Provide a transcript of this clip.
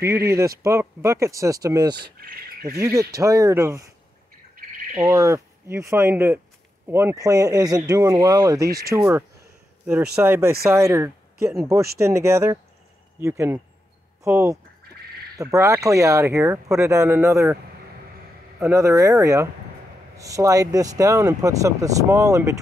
Beauty of this bucket system is if you get tired of, or if you find that one plant isn't doing well, or these two are that are side by side are getting bushed in together, you can pull the broccoli out of here, put it on another area, slide this down and put something small in between.